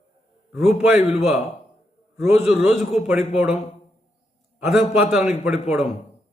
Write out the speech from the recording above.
రూపాయి విలువ రోజు రోజుకు పడిపోవడం, అధపాతాళానికి పడిపోవడం.